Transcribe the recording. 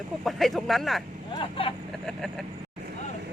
คุบอะไรตรงนั้นน่ะ